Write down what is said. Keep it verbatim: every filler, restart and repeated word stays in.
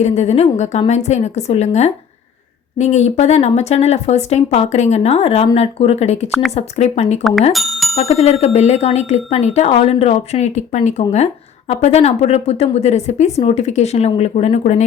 இருந்ததுன்னு உங்கள் கமெண்ட்ஸை எனக்கு சொல்லுங்கள். நீங்கள் இப்போ தான் நம்ம சேனலை ஃபர்ஸ்ட் டைம் பார்க்குறீங்கன்னா ராம்நாட் கூரைக்கடை கிச்சனை சப்ஸ்கிரைப் பண்ணிக்கோங்க. பக்கத்தில் இருக்க பெல் ஐக்கானை கிளிக் பண்ணிவிட்டு ஆளுன்ற ஆப்ஷனை டிக் பண்ணிக்கோங்க. அப்போ தான் நான் போடுற புத்தம் புது ரெசிபிஸ் நோட்டிஃபிகேஷனில் உங்களுக்கு உடனுக்குடனே.